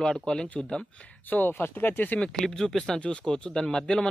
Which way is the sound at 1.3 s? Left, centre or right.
Left.